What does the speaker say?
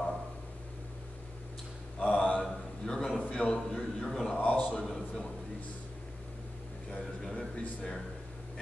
You're going to feel, you're going to also going to feel a peace. Okay, there's going to be a peace there.